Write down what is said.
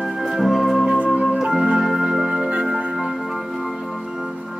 (no speech)